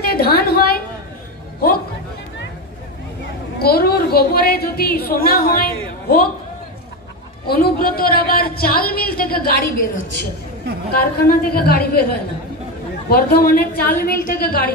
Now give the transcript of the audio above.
ধান হয় হোক, গরুর গোবরে যদি সোনা হয় হোক। অনুব্রতর আবার চাল মিল থেকে গাড়ি বের হচ্ছে, কারখানা থেকে গাড়ি বের হয় না, বর্ধমানের চাল মিল থেকে গাড়ি।